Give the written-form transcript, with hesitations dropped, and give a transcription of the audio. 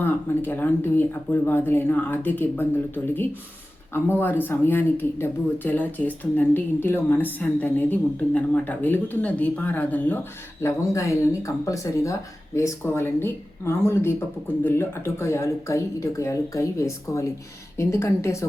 మనకి ఎలాంటివి అప్పుల బాధలైనా ఆర్థిక ఇబ్బందులు తొలగి అమ్మవారు సమయానికి డబ్బు వచ్చేలా చేస్తుందండి. ఇంటిలో మనశ్శాంతి అనేది ఉంటుందన్నమాట. వెలుగుతున్న దీపారాధనలో లవంగాయలని కంపల్సరిగా వేసుకోవాలండి. మామూలు దీపపు కుందుల్లో అటొక యాలుక్కాయి ఇటొక యాలుక్కాయి వేసుకోవాలి. ఎందుకంటే.